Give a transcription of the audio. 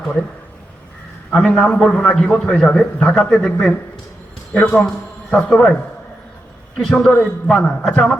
করে, আমি নাম বলবো না, গীবত হয়ে যাবে। ঢাকাতে দেখবেন এরকম স্বাস্থ্য ভাই কি সুন্দর এই বানায়। আচ্ছা, আমার।